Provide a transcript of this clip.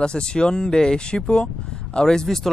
La sesión de Shippou. Habréis visto.